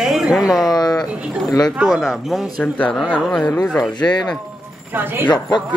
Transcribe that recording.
Nhưng mà lời tua là mong xem trả nó là lúc rõ rê này, rõ quốc.